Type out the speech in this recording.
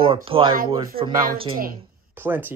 More plywood for mounting. Plenty.